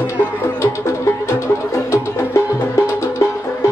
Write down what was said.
(no speech)